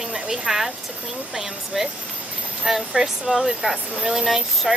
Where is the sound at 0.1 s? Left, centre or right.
Centre.